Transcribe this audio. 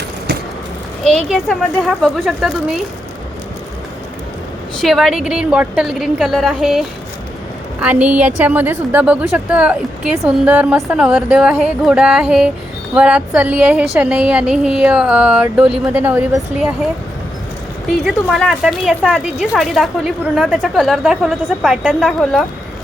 एक याच्यामध्ये हा बघू शकता तुम्ही, शेवाडी green, bottle green colour आहे. आणि याच्यामध्ये सुद्धा बघू शकता, इतके सुंदर मस्त नवरदेव आहे, घोडा आहे, वरात चालली आहे, शनई आणि ही डोलीमध्ये नवरी बसली आहे. ती जे तुम्हाला आता मी याच्या आधी जी साडी दाखवली, पूर्ण त्याचा कलर दाखवलं, तसं पॅटर्न दाखवलं.